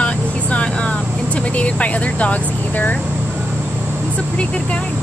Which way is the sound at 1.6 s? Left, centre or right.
Left.